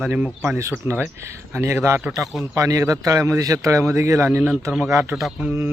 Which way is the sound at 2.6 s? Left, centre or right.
Right.